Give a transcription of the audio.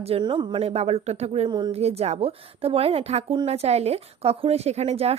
জন্য, মানে বাবা লোকনাথ ঠাকুরের মন্দিরে যাব। তো বলে না, ঠাকুর না চাইলে কখনোই সেখানে যাওয়া।